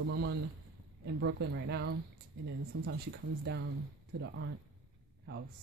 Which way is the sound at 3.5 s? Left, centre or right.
Right.